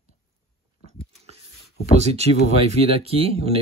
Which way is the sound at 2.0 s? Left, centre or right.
Right.